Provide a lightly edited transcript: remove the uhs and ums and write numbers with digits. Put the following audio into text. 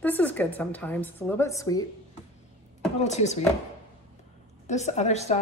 This is good sometimes. It's a little bit sweet, a little too sweet. This other stuff.